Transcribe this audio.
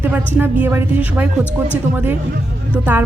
পাচ্ছি না, বিয়ে বাড়িতে এসে সবাই খোঁজ করছে তোমাদের। তো তার।